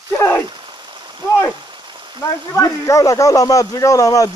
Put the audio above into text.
Boy! Gaula, gaula ma, gaula ma.